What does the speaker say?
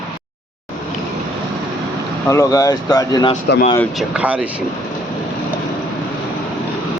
Hello guys, તો આજે નાસ્તામાં આવ્યું છે ખારી સિંગ.